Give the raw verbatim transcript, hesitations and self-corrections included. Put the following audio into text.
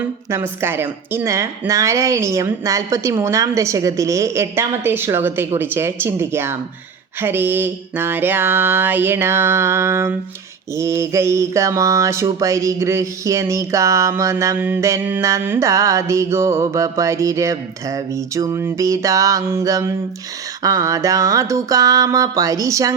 നമസ്കാരം. ഇന്ന് നാരായണീയം നാൽപ്പത്തി മൂന്നാം ദശകത്തിലെ എട്ടാമത്തെ ശ്ലോകത്തെക്കുറിച്ച് ചിന്തിക്കാം. ഹരേ നാരായണ. ഏകൈകമാശു പരിഗൃഹ്യ നികാമനന്ദൻ നന്ദാദിഗോപ പരിരബ്ധ വിജുംബിതാംഗം ആദാതു കാമ പരിശ.